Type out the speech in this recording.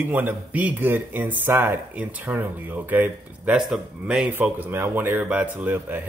We want to be good inside, internally, okay? That's the main focus, man. I want everybody to live a